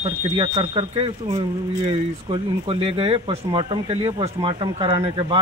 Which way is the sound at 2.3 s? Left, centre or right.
Right.